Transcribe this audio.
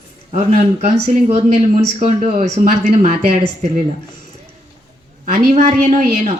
ಅವ್ರು ನಾನು ಕೌನ್ಸಿಲಿಂಗ್ ಹೋದ್ಮೇಲೆ ಮುನಿಸ್ಕೊಂಡು ಸುಮಾರು ದಿನ ಮಾತೇ ಆಡಿಸ್ತಿರ್ಲಿಲ್ಲ. ಅನಿವಾರ್ಯನೋ ಏನೋ.